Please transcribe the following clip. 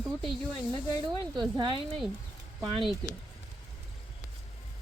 તૂટી ગયું હોય ને લગાડ્યું હોય ને તો જાય નહીં પાણી કે.